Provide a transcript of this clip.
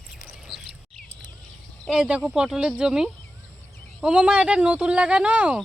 এই দেখো পটলের জমি। ও মামা, এটা নতুন লাগানো?